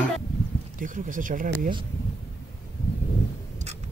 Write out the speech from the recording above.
देख लो कैसे चल रहा है भैया।